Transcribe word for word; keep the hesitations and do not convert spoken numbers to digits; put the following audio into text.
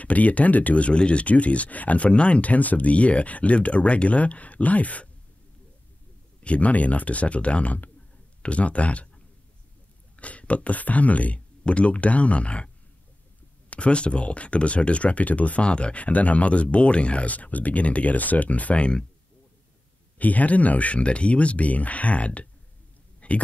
But he attended to his religious duties, and for nine-tenths of the year lived a regular life. He had money enough to settle down on. It was not that. But the family would look down on her. First of all, there was her disreputable father, and then her mother's boarding-house was beginning to get a certain fame. He had a notion that he was being had. He